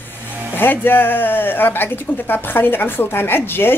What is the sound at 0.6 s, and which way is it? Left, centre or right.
Speech, left.